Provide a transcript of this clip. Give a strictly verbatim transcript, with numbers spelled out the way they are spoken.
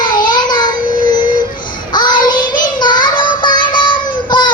അലിവിൻ നറുമണം.